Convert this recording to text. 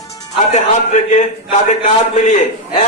হাতে হাত রেখে কাঁধে কাঁধ মিলিয়ে।